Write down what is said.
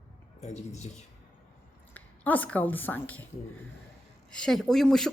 Bence gidecek. Az kaldı sanki. Şey, o yumuşuk.